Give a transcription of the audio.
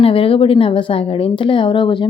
విరగబడి నవ్వసాగాడు. ఇంతలో ఎవరో భుజం.